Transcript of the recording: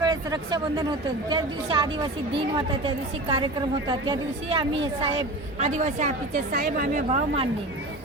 वेळेस रक्षाबंधन होतं, त्याच दिवशी आदिवासी दिन होता, त्या दिवशी कार्यक्रम होता, त्या दिवशी आम्ही हे साहेब आदिवासी ऑफिसचे साहेब आम्ही भाव मानले.